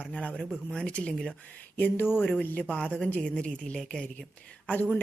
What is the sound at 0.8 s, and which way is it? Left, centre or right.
Speech, centre.